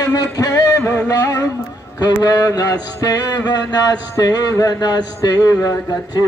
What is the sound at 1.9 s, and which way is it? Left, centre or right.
A man's voice, left.